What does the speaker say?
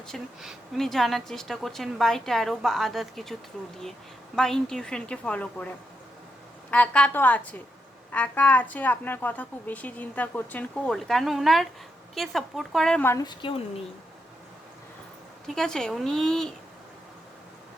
উনি জানার চেষ্টা করছেন বাই ট্যারো বা আদার্স কিছু থ্রু দিয়ে বা ইনটিউশনকে ফলো করে। একা তো আছে, একা আছে, আপনার কথা খুব বেশি চিন্তা করছেন, কোল্ড, কারণ ওনারকে সাপোর্ট করার মানুষ কেউ নেই, ঠিক আছে? উনি।